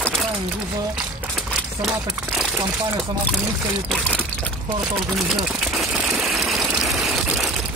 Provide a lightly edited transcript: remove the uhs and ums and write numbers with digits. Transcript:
Правим го за самата кампания, самата мисия, която хората организират.